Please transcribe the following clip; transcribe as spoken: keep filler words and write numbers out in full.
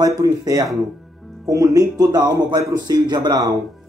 Vai para o inferno, como nem toda alma vai para o seio de Abraão.